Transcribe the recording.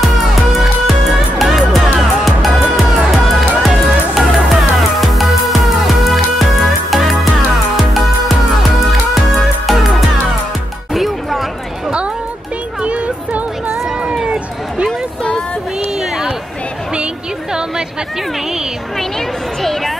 You rocked. Oh, thank you so much. You are so sweet. Thank you so much. What's your name? My name's Tatum.